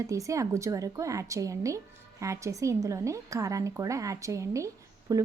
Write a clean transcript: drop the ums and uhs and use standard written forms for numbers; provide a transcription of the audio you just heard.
తీసి ఆ గుజ్జు వరకు యాడ్ చేయండి. యాడ్ చేసి ఇందులోనే కారాన్ని కూడా యాడ్ చేయండి. పులుపు.